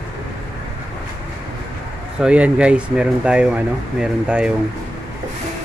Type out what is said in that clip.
So ayan guys, meron tayong.